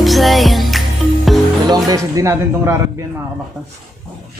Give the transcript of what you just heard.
Playing. Dalawang beses din natin itong raragbian mga kabaktas.